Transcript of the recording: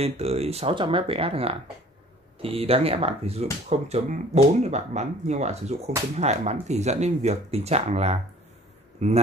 Lên tới 600 fps chẳng hạn, thì đáng lẽ bạn phải sử dụng 0.4 để bạn bắn, nhưng bạn sử dụng 0.2 để bắn thì dẫn đến việc tình trạng là.